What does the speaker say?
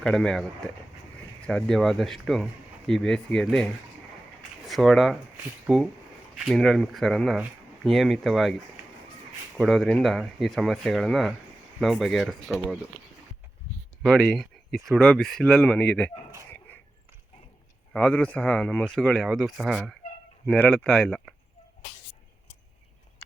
ಕಡಿಮೆ ಆಗುತ್ತೆ. ಸಾಧ್ಯವಾದಷ್ಟು ಈ ಬೇಸಿಗೆಯಲ್ಲಿ ಸೋಡಾ, ಉಪ್ಪು, ಮಿನರಲ್ ಮಿಕ್ಸರನ್ನು ನಿಯಮಿತವಾಗಿ ಕೊಡೋದ್ರಿಂದ ಈ ಸಮಸ್ಯೆಗಳನ್ನು ನಾವು ಬಗೆಹರಿಸ್ಕೋಬೋದು. ನೋಡಿ, ಈ ಸುಡೋ ಬಿಸಿಲಲ್ಲಿ ಮಲಗಿದೆ, ಆದರೂ ಸಹ ನಮ್ಮ ಹಸುಗಳು ಯಾವುದೂ ಸಹ ನೆರಳ್ತಾ ಇಲ್ಲ.